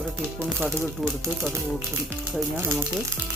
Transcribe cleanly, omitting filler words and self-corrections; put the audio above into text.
1 teaspoon കടുക് ഇട്ട് കൊടുത്ത് കടുക് പൊട്ടി കഴിഞ്ഞാൽ നമുക്ക്